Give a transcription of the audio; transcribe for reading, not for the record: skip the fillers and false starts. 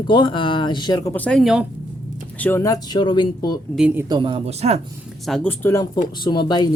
Ko, share ko po sa inyo. So not sure win po din ito, mga boss, ha. Sa gusto lang po sumabay.